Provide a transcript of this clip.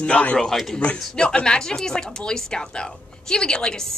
Velcro hiking boots. No, imagine if he's like a Boy Scout though. He would get like a